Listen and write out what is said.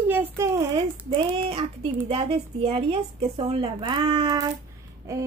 Y este es de actividades diarias, que son lavar,